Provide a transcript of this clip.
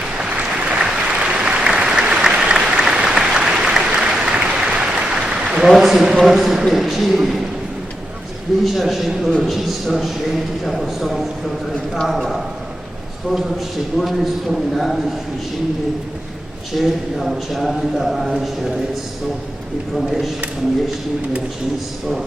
Drodzy polscy pielgrzymi, zbliża się uroczystość świętych apostołów Piotra i Pawła. W sposób szczególny wspominamy ich więzienie, gdzie nauczanie dawali świadectwo i ponieśli męczeństwo.